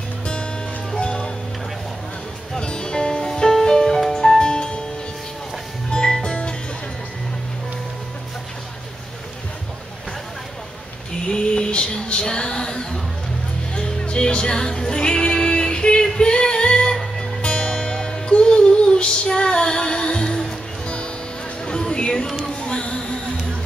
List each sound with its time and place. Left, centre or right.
0.9 s music: centre
2.6 s music: left
5.9 s music: centre
11.2 s a sound: left
13.7 s music: left
21.6 s a sound: centre
22.4 s music: left